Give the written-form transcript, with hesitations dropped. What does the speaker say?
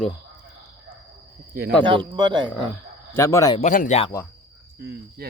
ดู ปลาบึก จัดบ่ได้ครับ จัดบ่ได้ บ่ทันอยากบ่ เ